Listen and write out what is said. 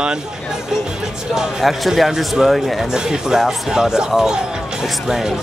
Actually, I'm just wearing it, and if people ask about it, I'll explain.